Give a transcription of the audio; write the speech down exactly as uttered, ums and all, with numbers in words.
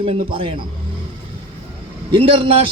എന്ന് പറയണം. ഇന്റർനാഷണൽ.